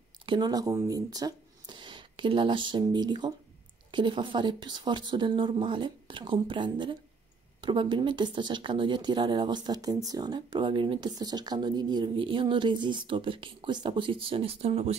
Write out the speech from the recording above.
Che non la convince, che la lascia in bilico, che le fa fare più sforzo del normale per comprendere. Probabilmente sta cercando di attirare la vostra attenzione, probabilmente sta cercando di dirvi: io non resisto perché in questa posizione sto in una posizione.